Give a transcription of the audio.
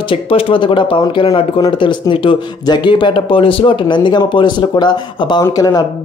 Check post వద్ద కూడా పవన్ కళ్యాణ్ అడ్డుకున్నట్టు తెలుస్తుంది. ఇటు జగ్గయ్యపేట పోలీసులు, అటు నందిగామ పోలీసులు కూడా పవన్ కళ్యాణ్.